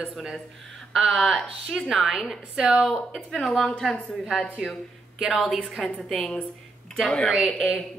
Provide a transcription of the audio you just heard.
This one is. She's 9, so it's been a long time since we've had to get all these kinds of things, decorate a